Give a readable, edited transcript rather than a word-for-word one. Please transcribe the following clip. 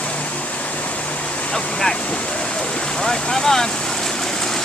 Okay. All right, come on.